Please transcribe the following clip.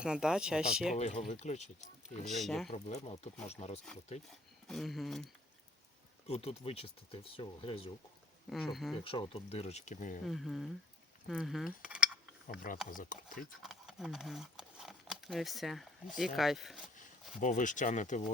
На дачі, а ще. Так, коли його виключить, і вже Ще. є проблема, тут можна розкрутити. Отут вичистити всю грязюку, щоб якщо отут дирочки не обратно закрутити. Угу. І все. І все. кайф. Бо ви ж тянете.